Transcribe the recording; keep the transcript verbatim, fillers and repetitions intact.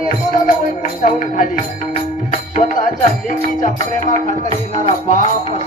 येतो दादा वैकुंठाहून खाली. स्वतःच्या लेकीच्या प्रेमाखातर येणारा बाप.